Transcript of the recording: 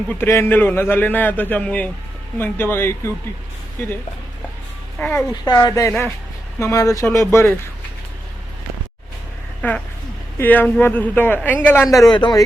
कुत्रे हँडल होणं झाले नाही त्याच्यामुळे. मग ते बघा, क्युटी किती हा उस्ताद आहे ना. मग माझं चालू आहे बरेच. हा, ते आमची माझं सुद्धा अँगल अंधार होय.